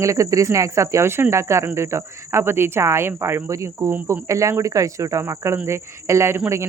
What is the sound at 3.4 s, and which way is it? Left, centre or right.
Speech, right.